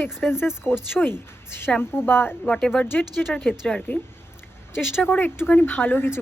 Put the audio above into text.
Expenses করছোই shampoo বা what ever যেটার ক্ষেত্রে আর কি, চেষ্টা করো একটুখানি ভালো কিছু।